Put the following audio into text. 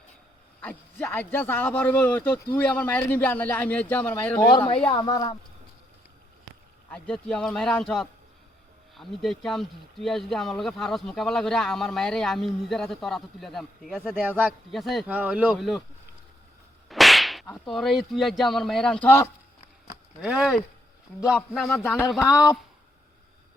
আজ আজ যা পারবে হয়তো তুই আমার মায়ের নিবি, আর নাহলে আমি আজ আমার মায়ের তোর মাইয়া আমার। আজ তুই আমার মায়ের আনছত, আমি দেখলাম তুই আর যদি আমার লগে ফারস মোকাবেলা করে আমার মায়ের আমি নিজের হাতে তোর হাতে তুলে দাম। ঠিক আছে, দেয়া যাক। ঠিক আছে। হ্যাঁ, হইলো। হইলো। আর তোর এই তুই আজ আমার মায়ের আনছত। এই শুধু আপনি আমার জানের বাপ।